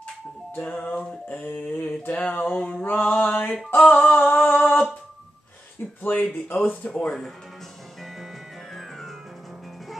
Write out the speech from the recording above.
Down, A, down, right, up! You played the Oath to Order.